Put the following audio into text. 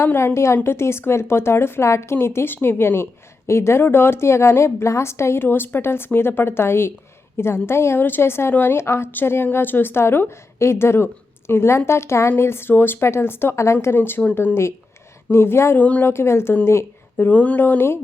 రండి అంటూ తీసుకువెళ్ళిపోతాడు ఫ్లాట్కి నితీష్ నివ్యని. ఇద్దరు డోర్ తీయగానే బ్లాస్ట్ అయ్యి రోజ్ పెటల్స్ మీద పడతాయి. ఇదంతా ఎవరు చేశారు అని ఆశ్చర్యంగా చూస్తారు ఇద్దరు. ఇల్లంతా క్యాండిల్స్, రోజ్ పెటల్స్తో అలంకరించి ఉంటుంది. నివ్య రూమ్లోకి వెళ్తుంది. రూమ్లోని.